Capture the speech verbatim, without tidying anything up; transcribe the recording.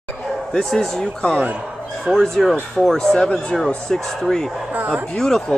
This is Yukon four zero four seven zero six three, a beautiful.